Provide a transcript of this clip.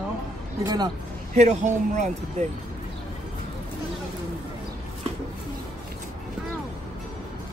You're gonna hit a home run today.